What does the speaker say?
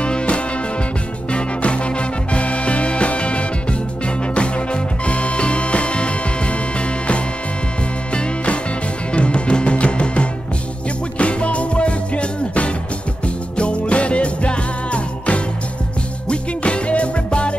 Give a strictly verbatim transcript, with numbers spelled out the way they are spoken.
If we keep on working, don't let it die. We can get everybody.